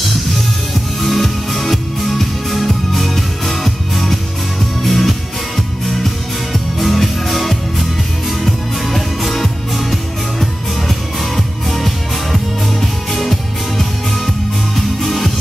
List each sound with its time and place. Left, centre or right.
1.0 s music: centre
6.8 s music: centre
11.3 s music: centre